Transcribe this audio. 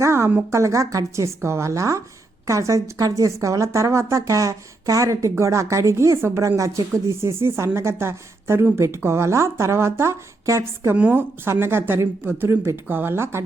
ముక్కలుగా కట్ చేసుకోవాలా. కట్ చేసుకోవాలా. తర్వాత క్యారెట్ కూడా కడిగి శుభ్రంగా చెక్కు తీసేసి సన్నగా తురుము పెట్టుకోవాలా. తర్వాత క్యాప్సికము సన్నగా తురిమి పెట్టుకోవాలా. కట్.